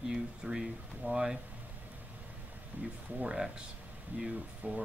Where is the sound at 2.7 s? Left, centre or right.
Right.